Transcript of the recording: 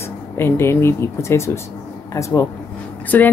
and then maybe potatoes as well. So then.